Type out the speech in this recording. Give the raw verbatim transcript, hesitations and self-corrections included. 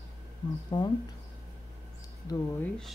Um ponto, dois.